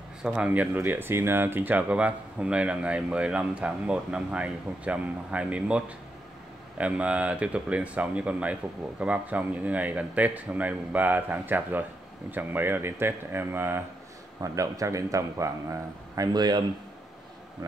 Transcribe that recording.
Shop hàng Nhật Nội địa xin kính chào các bác. Hôm nay là ngày 15 tháng 1 năm 2021. Em tiếp tục lên sóng những con máy phục vụ các bác trong những ngày gần Tết. Hôm nay mùng 3 tháng Chạp rồi, cũng chẳng mấy là đến Tết. Em hoạt động chắc đến tầm khoảng 20 âm.